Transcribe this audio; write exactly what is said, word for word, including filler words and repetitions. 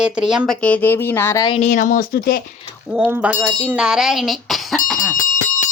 త్ర్యంబకే దేవి నారాయణి నమోస్తుతే. ఓం భగవతి నారాయణి.